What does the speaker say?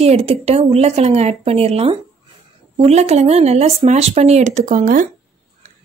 எடுத்துக்கிட்ட உருளைக்கிழங்கு ஆட் பண்ணிடலாம். உருளைக்கிழங்க நல்லா ஸ்மாஷ் பண்ணி எடுத்துக்கோங்க.